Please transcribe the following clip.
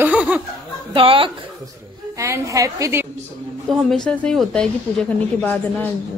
Dock and happy. तो हमेशा से ही होता है कि पूजा करने के बाद ना।